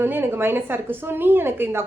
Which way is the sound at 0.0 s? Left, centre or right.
Right.